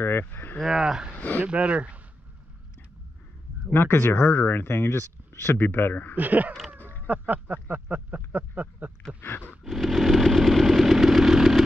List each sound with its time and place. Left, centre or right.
0.0 s a sound: left
0.7 s speech: centre
1.1 s speech: left
1.5 s speech: right
3.7 s speech: left
6.1 s speech: right
9.7 s engine: centre